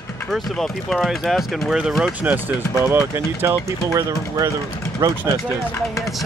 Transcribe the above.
First of all, people are always asking where the roach nest is, Bobo. Can you tell people where the roach nest is?